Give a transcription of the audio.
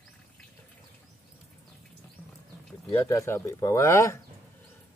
Dia ada sampai bawah.